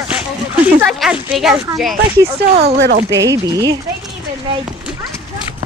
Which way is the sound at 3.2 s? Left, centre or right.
Centre.